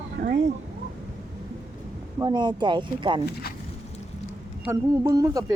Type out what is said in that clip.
เอ้ย บ่แน่ใจคือกัน คันหูบึ้งมันก็เป็น